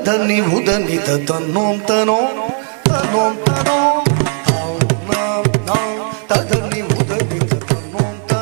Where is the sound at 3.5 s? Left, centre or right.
Centre.